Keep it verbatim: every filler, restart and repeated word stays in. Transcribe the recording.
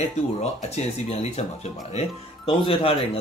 သူ့ကိုတော့အချဉ်ဆီပြန်လေးချက်မှာဖြစ်ပါတယ်။သုံးဆွဲထားတဲ့င